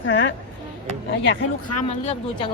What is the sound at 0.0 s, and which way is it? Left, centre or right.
Speech, left.